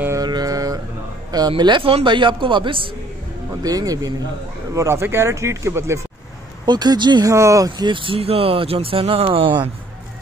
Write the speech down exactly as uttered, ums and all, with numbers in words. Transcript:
और मिला है फ़ोन भाई आपको वापस? और देंगे भी नहीं वो, राफे कह रहे ट्रीट के बदले। ओके जी, हाँ, के एफ सी का जो है ना।